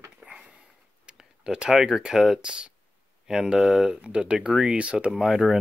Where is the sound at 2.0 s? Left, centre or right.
Centre.